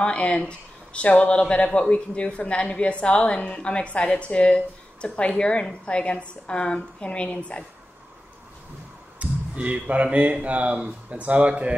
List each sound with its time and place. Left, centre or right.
0.0 s a woman's voice: left
9.2 s speech: right